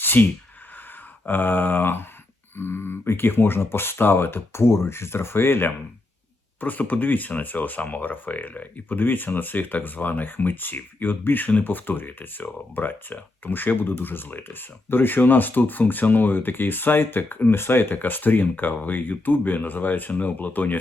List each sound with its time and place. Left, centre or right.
0.0 s a sound: left
1.3 s speech: left
6.6 s speech: left